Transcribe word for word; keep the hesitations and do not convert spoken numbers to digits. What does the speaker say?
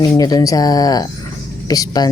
Ninyo dun sa fish pond.